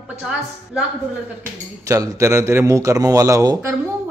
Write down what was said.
50 lakh dollar करके दूंगी। चल तेरे मुंह कर्मों वाला हो। कर्मों।